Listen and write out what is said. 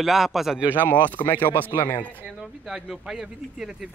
Olhar, rapaziada, eu já mostro como é que é o basculamento. É novidade, meu pai a vida inteira teve.